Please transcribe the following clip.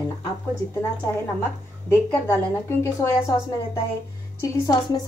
आपको जितना चाहे नमक देखकर डाल लेना, क्योंकि सोया सॉस में रहता है, चिली सॉस में।